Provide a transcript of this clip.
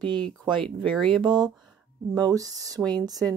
be quite variable. Most Swainson